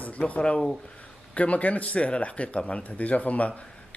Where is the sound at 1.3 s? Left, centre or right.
Left.